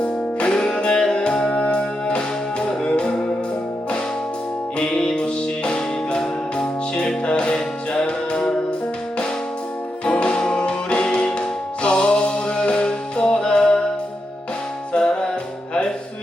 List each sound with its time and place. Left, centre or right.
0.0 s music: left
4.8 s music: left
10.1 s music: left
14.9 s music: left